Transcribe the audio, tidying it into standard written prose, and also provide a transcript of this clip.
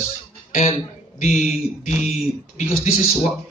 And the because this is what.